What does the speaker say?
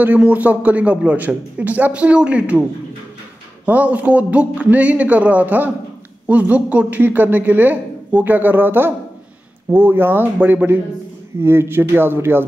Remorse of culling of bloodshed. It is absolutely true. हाँ, उसको वो दुख नहीं निकल रहा था, उस दुख को ठीक करने के लिए वो क्या कर रहा था, वो यहाँ बड़ी बड़ी ये चटियाज वटियाज।